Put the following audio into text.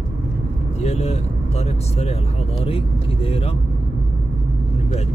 ديال الطريق السريع الحضاري كي دايرة من بعد.